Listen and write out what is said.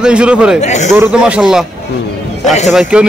300-র উপরে গরু তো মাশাআল্লাহ। আচ্ছা ভাই, কেউ।